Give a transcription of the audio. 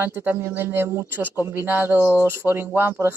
También vende muchos combinados 4 in 1, por